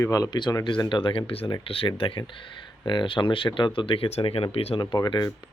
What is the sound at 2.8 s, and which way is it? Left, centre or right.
Speech, left.